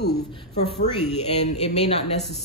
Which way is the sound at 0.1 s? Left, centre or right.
Centre.